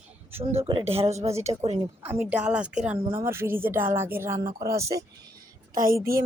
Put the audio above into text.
সুন্দর করে ঢেঁড়স ভাজিটা করে নেব। আমি ডাল আজকে রানবো না, আমার ফ্রিজে ডাল আগে রান্না করা আছে, তাই দিয়ে।